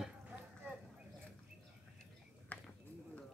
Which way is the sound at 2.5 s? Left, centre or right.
Left.